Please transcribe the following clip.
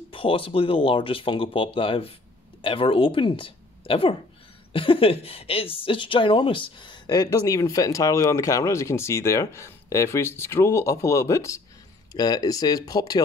Possibly the largest Funko Pop that I've ever opened. Ever. It's ginormous. It doesn't even fit entirely on the camera, as you can see there. If we scroll up a little bit, it says Poptail